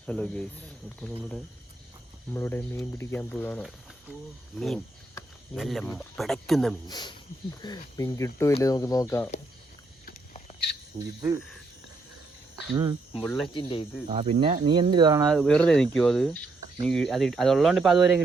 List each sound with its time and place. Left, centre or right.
0.0 s speech: centre
6.8 s speech: centre
11.2 s speech: centre
12.7 s speech: centre
13.1 s speech: centre
13.5 s speech: centre
14.1 s speech: centre
15.3 s speech: centre